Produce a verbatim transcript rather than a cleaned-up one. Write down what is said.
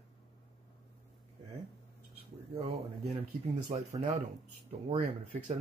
Okay, just where we go. And again, I'm keeping this light for now. Don't, don't worry, I'm gonna fix that.